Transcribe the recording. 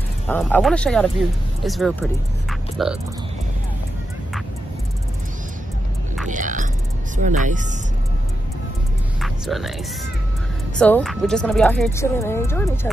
I want to show y'all the view. It's real pretty. Look. Yeah, it's real nice. It's real nice. So we're just gonna be out here chilling and enjoying each other.